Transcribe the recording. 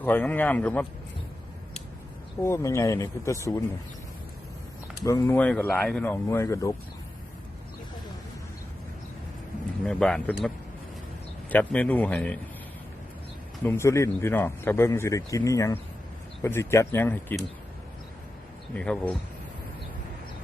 ข่อยงามๆกับมา โอ้ไม่ไงนี่คือตะศูนย์นี่ เบิ่งหน่วยก็หลายพี่น้องหน่วยก็ดก แม่บ้านเพิ่นมา จัดเมนูให้ หนุ่มสุรินทร์พี่น้องถ้าเบิ่งสิได้กินนี่ยัง เพิ่นสิจัดหยังให้กิน นี่ครับผม